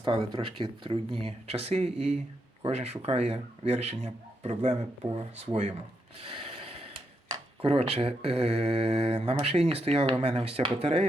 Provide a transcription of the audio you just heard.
Стали трошки трудні часи, і кожен шукає вирішення проблеми по-своєму. Коротше, на машині стояла у мене ось ця батарея.